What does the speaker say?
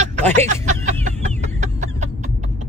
Like.